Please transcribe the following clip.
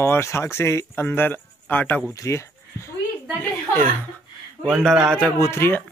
और साग से अंदर आटा गूंथ रही है, वंडर आटा गूंथ रही है।